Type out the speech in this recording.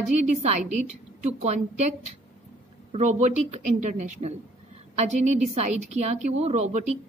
Ajay decided to contact Robotic International. Ajay ने decide किया कि वो रोबोटिक